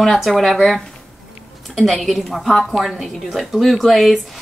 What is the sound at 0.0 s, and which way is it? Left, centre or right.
A woman's voice, centre.